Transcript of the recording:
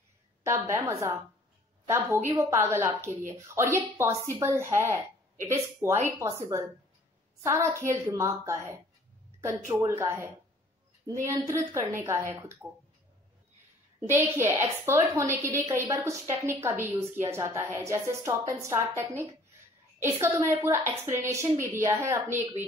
तब है मजा, तब होगी वो पागल आपके लिए। और ये पॉसिबल है, it is quite possible. सारा खेल दिमाग का है, कंट्रोल का है, नियंत्रित करने का है खुद को। देखिए, एक्सपर्ट होने के लिए कई बार कुछ टेक्निक का भी यूज किया जाता है, जैसे stop and start technique. इसका तो मैंने पूरा एक्सप्लेनेशन भी दिया है अपनी एक वीडियो।